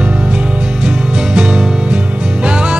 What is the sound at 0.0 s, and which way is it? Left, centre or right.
Music, right.